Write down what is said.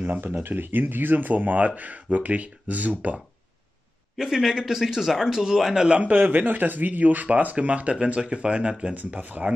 Lampe natürlich in diesem Format wirklich super. Ja, viel mehr gibt es nicht zu sagen zu so einer Lampe. Wenn euch das Video Spaß gemacht hat, wenn es euch gefallen hat, wenn es ein paar Fragen